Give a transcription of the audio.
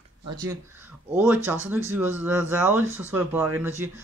Значи, овој часовник си го заработив со свои пари, значи,